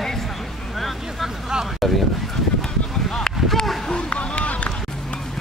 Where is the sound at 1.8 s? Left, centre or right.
Centre.